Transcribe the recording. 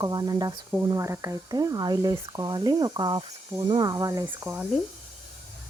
ఒక 1.5 స్పూన్ వరకు అయితే ఆయిల్ వేసుకోవాలి. ఒక హాఫ్ స్పూను ఆవాలు వేసుకోవాలి.